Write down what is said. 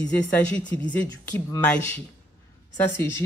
Ça, j'ai utilisé du cube Maggi. Ça, c'est.